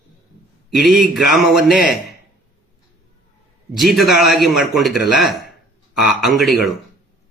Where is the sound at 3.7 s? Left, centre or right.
Centre.